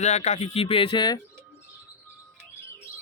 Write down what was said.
যাক কাকি কি পেয়েছে।